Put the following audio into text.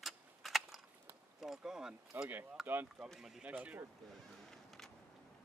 It's all gone. Okay, done. Drop it in my dish. Next shooter.